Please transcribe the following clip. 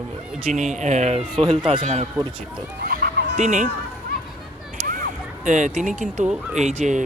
যিনি সোহেল তাজ নামে পরিচিত, তিনি কিন্তু এই যে।